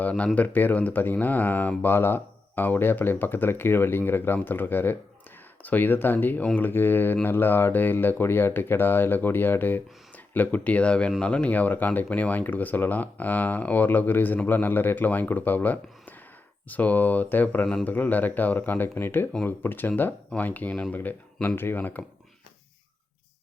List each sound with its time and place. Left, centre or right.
0.0 s speech: centre